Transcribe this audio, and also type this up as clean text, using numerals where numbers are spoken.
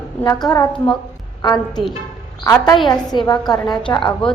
नकारात्मक आणतील. आता या सेवा करण्याच्या अगोदर.